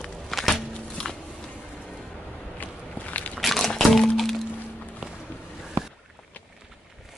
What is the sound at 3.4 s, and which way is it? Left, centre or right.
Crumpling, centre.